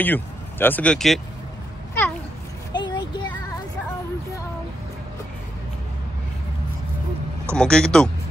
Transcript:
You. That's a good kick. Come on, kick it through.